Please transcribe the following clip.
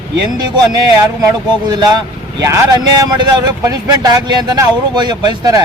ಎಂದಿಗೂ ಅನ್ಯಾಯ ಯಾರಿಗೂ ಮಾಡೋಕೆ ಹೋಗುದಿಲ್ಲ. ಯಾರು ಅನ್ಯಾಯ ಮಾಡಿದ್ರೆ ಅವ್ರಿಗೆ ಪನಿಷ್ಮೆಂಟ್ ಆಗಲಿ ಅಂತಾನೆ ಅವರು ಬಯಸ್ತಾರೆ.